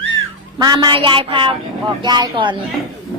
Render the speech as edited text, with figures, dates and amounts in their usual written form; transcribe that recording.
มามายายพาบอกยายก่อน